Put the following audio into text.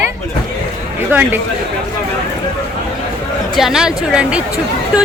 ఇగోండి జనాలు చూడండి, చుట్టూ.